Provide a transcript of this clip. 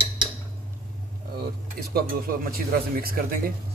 और इसको अब दोस्तों हम अच्छी तरह से मिक्स कर देंगे।